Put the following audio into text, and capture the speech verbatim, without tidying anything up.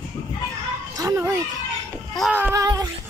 Tunnel. Ah.